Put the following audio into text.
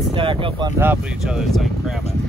Stack up on top of each other so I can cram it.